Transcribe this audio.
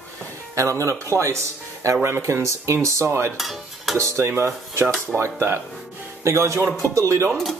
And I'm going to place our ramekins inside the steamer just like that. Now guys, you want to put the lid on.